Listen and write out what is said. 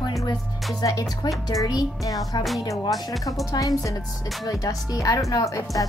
With is that it's quite dirty, and I'll probably need to wash it a couple times, and it's really dusty. I don't know if that's